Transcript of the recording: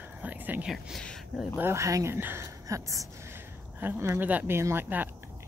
Like thing here. Really low hanging. I don't remember that being like that.